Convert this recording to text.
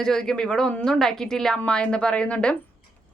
ചോദിക്കുമ്പോൾ ഇവിടെ ഒന്നും ഉണ്ടാക്കിയിട്ടില്ല അമ്മ എന്ന് പറയുന്നുണ്ട്.